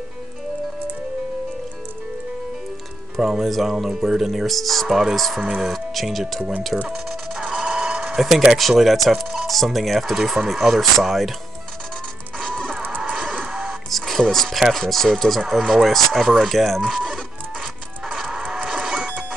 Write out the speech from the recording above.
Problem is, I don't know where the nearest spot is for me to change it to winter. I think actually that's something I have to do from the other side. Let's kill this Patras so it doesn't annoy us ever again.